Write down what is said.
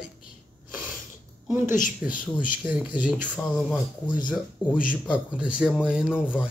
Muitas pessoas querem que a gente fale uma coisa hoje para acontecer, amanhã não vai.